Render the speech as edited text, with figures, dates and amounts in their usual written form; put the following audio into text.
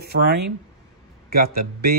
Frame, got the